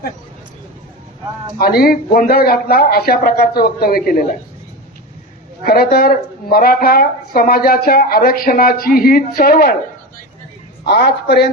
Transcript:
आणि गोंधळ घातला अशा प्रकारचं वक्तव्य केलेलं आहे. खरं तर मराठा समाजाच्या आरक्षणाची ही चळवळ आजपर्यंत.